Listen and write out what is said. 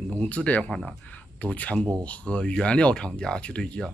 农资这一块呢，都全部和原料厂家去对接。